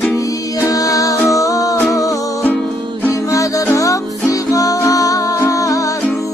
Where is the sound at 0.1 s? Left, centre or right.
Left.